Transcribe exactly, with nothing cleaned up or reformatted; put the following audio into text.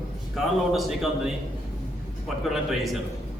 కారులో ఉన్న శ్రీకాంత్ని పట్టుకోవడానికి ట్రై చేశారు.